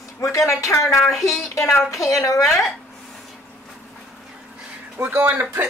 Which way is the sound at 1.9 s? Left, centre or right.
Left.